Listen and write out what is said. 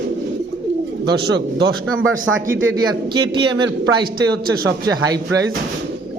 দর্শক, 10 number Psaki teddy আর KTM এর প্রাইসটাই হচ্ছে সবচেয়ে হাই প্রাইস।